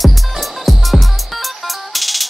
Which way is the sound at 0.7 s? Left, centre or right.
Centre.